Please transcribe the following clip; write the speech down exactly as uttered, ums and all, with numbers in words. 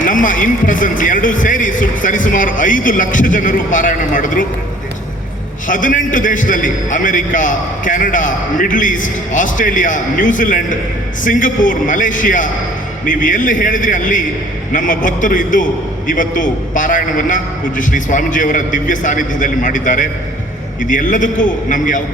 ನಮ್ಮ in presence ಎರಡೂ ಸೇರಿ ಸು- ಸರಿಸುಮಾರು ಐದು ಲಕ್ಷ ಜನರು ಪಾರಾಯಣ ಮಾಡಿದ್ರು. ಹದಿನೆಂಟು ದೇಶದಲ್ಲಿ, America, Canada, middle East, Australia, New Zealand, Singapore, Malaysia, ನೀವು ಎಲ್ಲಿ ಹೇಳಿದ್ರಿ ಅಲ್ಲಿ ನಮ್ಮ ಭಕ್ತರು ಇದ್ದು ಇವತ್ತು ಪಾರಾಯಣವನ್ನ ಪೂಜ್ಯ ಶ್ರೀ ಸ್ವಾಮೀಜಿಯವರ ದಿವ್ಯ ಸಾನ್ನಿಧ್ಯದಲ್ಲಿ ಮಾಡಿದ್ದಾರೆ. ಇದೆಲ್ಲದಕ್ಕೂ ನಮಗೆ.